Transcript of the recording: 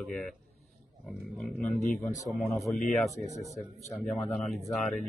Che non dico insomma una follia se andiamo ad analizzare gli